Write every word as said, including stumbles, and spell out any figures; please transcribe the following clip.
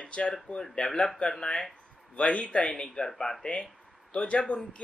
Culture को develop करना है वही तय नहीं कर पाते। तो जब उनके।